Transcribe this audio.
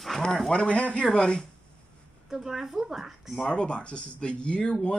All right, what do we have here, buddy? The Marvel box. Marvel box. This is the year one.